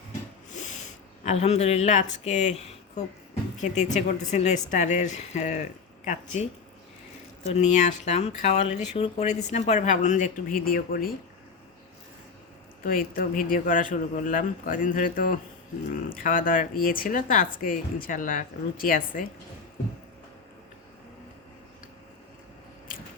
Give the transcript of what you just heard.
আলহামদুলিল্লাহ, আজকে খুব খেতে ইচ্ছে করতেছিল স্টারের কাচ্চি, তো নিয়ে আসলাম। খাওয়া অলরেডি শুরু করে দিয়েছিলাম, পরে ভাবলাম যে একটু ভিডিও করি, তো এই তো ভিডিও করা শুরু করলাম। কদিন ধরে তো খাওয়া দাওয়ার ইয়ে ছিল, তো আজকে ইনশাল্লাহ রুচি আছে।